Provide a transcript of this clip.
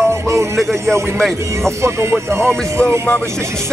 Little nigga, yeah, we made it. I'm fucking with the homies, little mama shit, she.